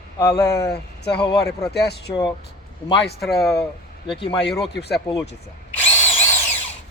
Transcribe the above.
Але це говорить про те, що у майстра, який має руки, все вийде.